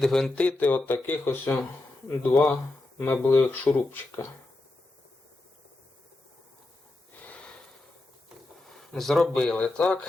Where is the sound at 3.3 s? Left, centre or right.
Left.